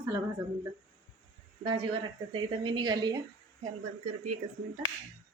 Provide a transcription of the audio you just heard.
मसाला भाजा म्हणलं. दाजी वराटतात, तर इथं मी निघाली आहे. फॅन बंद करते एकच मिनटं.